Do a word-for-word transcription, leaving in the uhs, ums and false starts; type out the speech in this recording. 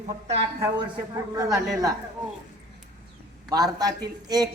फक्त अठरा वर्ष पूर्ण झालेला भारतातील एक.